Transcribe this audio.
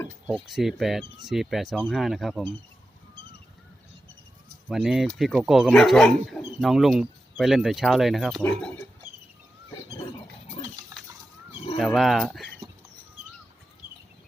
648 4825 นะครับผม วันนี้พี่โกโก้ก็มาชวนน้องลุงไปเล่นแต่เช้าเลยนะครับผม แต่ว่า